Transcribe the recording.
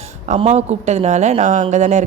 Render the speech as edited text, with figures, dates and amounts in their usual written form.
அம்மாவை கூப்பிட்டதுனால நான் அங்கே தானே.